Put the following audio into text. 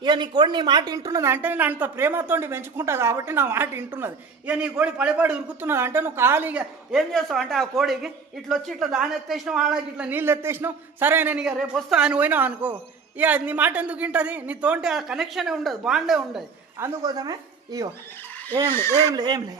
ఇక నీ కోడి నీ మాట వింటున్నది అంటే నేను అంత ప్రేమతో పెంచుకుంటా కాబట్టి నా మాట వింటున్నది. ఇక నీ కోడి పడిపడి ఉరుకుతున్నది అంటే నువ్వు ఖాళీగా ఏం చేస్తావు అంటే ఆ కోడికి ఇట్లా వచ్చి ఇట్లా దాని ఎత్తేసినావు, ఆడకి ఇట్లా నీళ్ళు ఎత్తేసినావు, సరే నేను ఇక రేపు వస్తా అని పోయినావు అనుకో, ఇక అది నీ మాట ఎందుకు వింటది? నీ తోంటే ఆ కనెక్షనే ఉండదు, బాండే ఉండదు. అందుకోసమే ఇయ్యో ఏం లే ఏం లే ఏం లే.